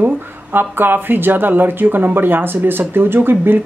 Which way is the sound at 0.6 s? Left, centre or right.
Right.